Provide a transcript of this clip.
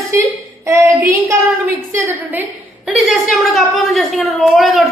Just green colour കൊണ്ട് mix ചെയ്തിട്ടുണ്ട്. എന്നിട്ട് ജസ്റ്റ് നമ്മുടെ കപ്പ് ഒന്ന് ജസ്റ്റ് ഇങ്ങനെ റോൾ ചെയ്ത്.